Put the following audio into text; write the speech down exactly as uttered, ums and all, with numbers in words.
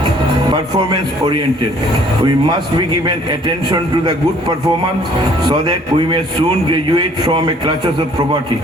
Performance oriented. We must be given attention to the good performance so that we may soon graduate from a clutches of poverty.